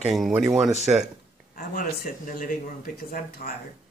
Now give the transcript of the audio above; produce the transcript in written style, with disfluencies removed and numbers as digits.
Where do you want to sit? I want to sit in the living room because I'm tired.